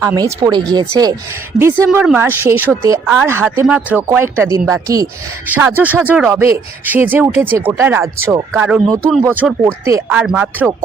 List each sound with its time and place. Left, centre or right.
0.0 s speech: centre